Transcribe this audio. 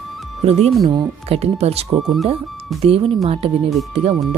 హృదయమును కఠినపరుచుకోకుండా దేవుని మాట వినే వ్యక్తిగా ఉండాలి.